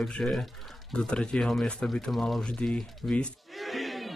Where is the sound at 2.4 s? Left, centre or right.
Left.